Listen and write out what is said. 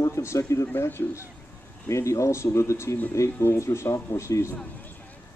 Consecutive matches. Mandy also led the team with 8 goals her sophomore season.